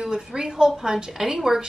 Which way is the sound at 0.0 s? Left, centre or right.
Centre.